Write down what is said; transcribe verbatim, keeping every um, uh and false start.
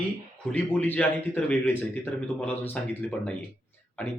खुली बोली जी आहे ती तर वेगळीच आहे, ती तर मी तुम्हाला अजून सांगितली पण नाहीये. आणि.